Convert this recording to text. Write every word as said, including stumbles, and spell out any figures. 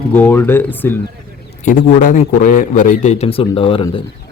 Gold, silver, ഇത് കൂടാതെ കുറേ വെറൈറ്റി ഐറ്റംസ് ഉണ്ടാവാറുണ്ട്.